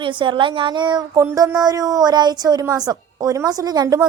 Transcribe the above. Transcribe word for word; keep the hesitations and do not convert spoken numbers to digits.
Use ചെയ്യാറില്ല. ഞാൻ കൊണ്ടുവന്ന ഒരു ഒരാഴ്ച, ഒരു മാസം, ഒരു മാസമില്ല, രണ്ട് മാസം.